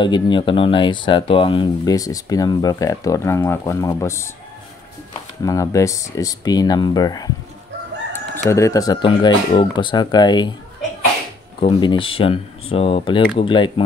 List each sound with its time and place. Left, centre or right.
0.0 s speech: centre
5.4 s speech: centre
8.5 s speech: centre
11.6 s speech: centre